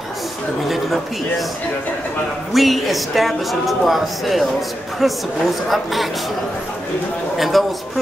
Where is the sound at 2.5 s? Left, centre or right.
Centre.